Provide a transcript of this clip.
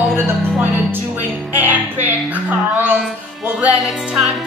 To the point of doing epic curls, well then it's time.